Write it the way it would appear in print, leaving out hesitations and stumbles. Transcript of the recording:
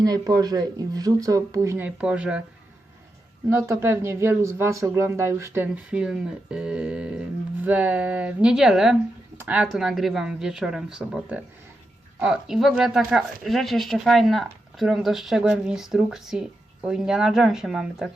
Porze i wrzucę o późnej porze. No to pewnie wielu z Was ogląda już ten film w niedzielę, a ja to nagrywam wieczorem w sobotę. O, i w ogóle taka rzecz jeszcze fajna, którą dostrzegłem w instrukcji o Indiana Jonesie, mamy taki.